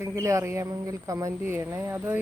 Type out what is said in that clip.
എങ്കിലും അറിയാമെങ്കിൽ കമൻറ്റ് ചെയ്യണേ. അതോ.